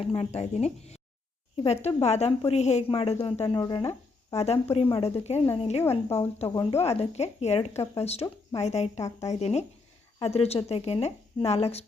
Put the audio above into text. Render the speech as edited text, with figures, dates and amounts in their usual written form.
ಮಾಡ್ತಾಯಿದ್ದೀನಿ. ಇವತ್ತು ಬಾದಾಮ್ ಪುರಿ ಹೇಗೆ ಮಾಡೋದು ಅಂತ ನೋಡೋಣ. ಬಾದಾಮ್ ಪುರಿ ಮಾಡೋದಕ್ಕೆ ನಾನಿಲ್ಲಿ ಒಂದು ಬೌಲ್ ತೊಗೊಂಡು ಅದಕ್ಕೆ 2 ಕಪ್ಪಷ್ಟು ಮೈದಾ ಹಿಟ್ಟು ಹಾಕ್ತಾಯಿದ್ದೀನಿ. ಅದ್ರ ಜೊತೆಗೇ 4.